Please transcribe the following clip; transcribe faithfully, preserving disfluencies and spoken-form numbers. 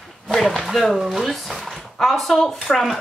Rid of those. Also from